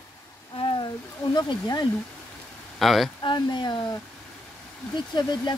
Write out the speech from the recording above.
On aurait dit un loup. Ah ouais? Ah mais dès qu'il y avait de la